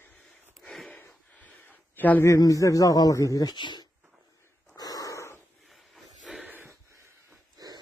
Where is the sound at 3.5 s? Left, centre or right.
Left.